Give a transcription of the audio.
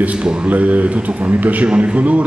Esporle, tutto qua, mi piacevano i colori.